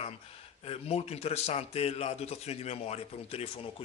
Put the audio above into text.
Molto interessante la dotazione di memoria per un telefono così.